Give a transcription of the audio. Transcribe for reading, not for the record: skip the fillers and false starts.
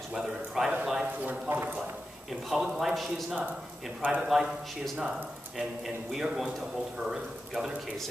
Whether in private life or in public life. In public life, she is not. In private life, she is not. And we are going to hold her and Governor Kasich.